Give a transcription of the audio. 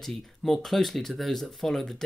More closely to those that follow the